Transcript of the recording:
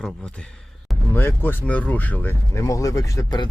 Пробувати. Ну якось ми рушили. Не могли виключити перед.